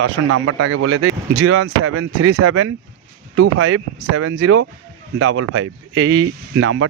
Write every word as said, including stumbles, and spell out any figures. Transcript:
আসুন নাম্বারটাকে বলে দিই, zero one seven three seven two five seven zero double five এই নাম্বার।